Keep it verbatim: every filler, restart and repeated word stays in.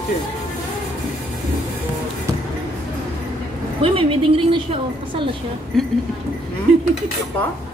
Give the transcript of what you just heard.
Uy, may wedding ring na siya, oh. Kasal na siya. Hmm? Ako?